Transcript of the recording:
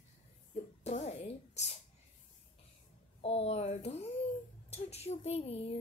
Your butt. Or don't touch your baby.